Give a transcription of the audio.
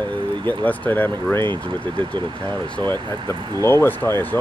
You get less dynamic range with the digital camera. So at the lowest ISO,